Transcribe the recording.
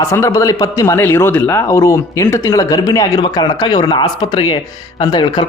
ಆ ಸಂದರ್ಭದಲ್ಲಿ ಪತ್ನಿ ಮನೆಯಲ್ಲಿ ಇರೋದಿಲ್ಲ. ಅವರು 8 ತಿಂಗಳ ಗರ್ಭಿಣಿ ಆಗಿರುವ ಕಾರಣಕ್ಕಾಗಿ ಅವರನ್ನು ಆಸ್ಪತ್ರೆಗೆ ಅಂತ ಹೇಳಿ.